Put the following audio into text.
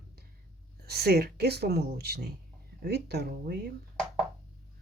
Сир кисломолочний. Відтаровуємо.